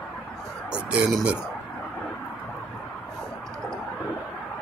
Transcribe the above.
Right there in the middle.